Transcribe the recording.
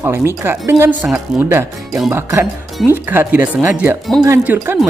Oleh Mika dengan sangat mudah, yang bahkan Mika tidak sengaja menghancurkan.